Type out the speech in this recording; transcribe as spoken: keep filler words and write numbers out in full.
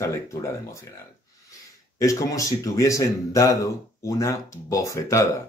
Lectura de emocional. Es como si te hubiesen dado una bofetada.